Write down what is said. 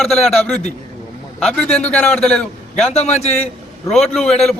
కనబడతలేదట అభివృద్ధి. అభివృద్ధి ఎందుకు కనబడతలేదు? గంత మంచి రోడ్లు వెడల్పు.